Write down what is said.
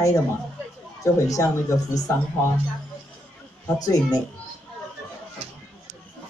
的嘛，就很像那个扶桑花，它最美。